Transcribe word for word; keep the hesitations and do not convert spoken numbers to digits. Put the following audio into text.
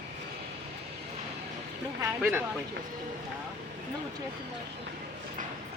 నువ్వు hands wash చేసుకున్నావా? నువ్వు చేతులు వాష్.